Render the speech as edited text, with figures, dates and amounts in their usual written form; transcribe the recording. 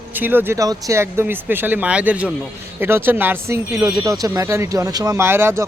ছিল যেটা হচ্ছে একদম স্পেশালি মায়েদের জন্য, এটা হচ্ছে নার্সিং পিলো, যেটা হচ্ছে ম্যাটারনিটি। অনেক সময় মায়েরা যখন